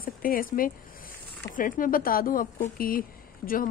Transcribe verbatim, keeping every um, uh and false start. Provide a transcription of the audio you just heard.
सकते हैं इसमें। फ्रेंड्स मैं बता दूं आपको कि जो हम।